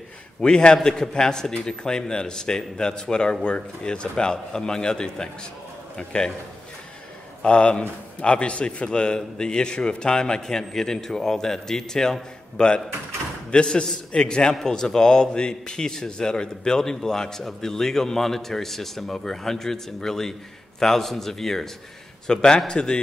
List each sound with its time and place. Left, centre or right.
0.4 s a man's voice: left
7.4 s a man's voice: left